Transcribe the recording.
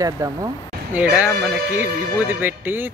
చేద్దాము. ఈడ మనకి విభూది పెట్టి.